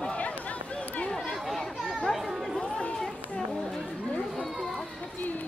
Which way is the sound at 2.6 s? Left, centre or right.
Left.